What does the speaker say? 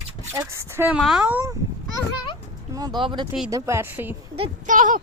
Екстремал? Ага. Ну добре, ти йди перший. До того.